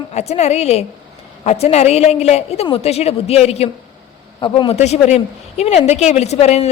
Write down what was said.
അച്ഛനറിയില്ലേ? അച്ഛനറിയില്ലെങ്കിൽ ഇത് മുത്തശ്ശിയുടെ ബുദ്ധിയായിരിക്കും. അപ്പോൾ മുത്തശ്ശി പറയും, ഇവൻ എന്തൊക്കെയാണ് വിളിച്ചു പറയുന്നത്?